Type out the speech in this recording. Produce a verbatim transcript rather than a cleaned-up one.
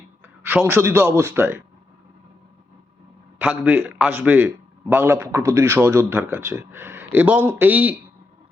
সংশোধিত অবস্থায় থাকবে, আসবে বাংলা প্রতিটি সহযোদ্ধার কাছে। এবং এই।